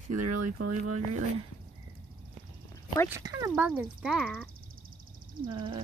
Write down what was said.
See the roly-poly bug right there? Which kind of bug is that?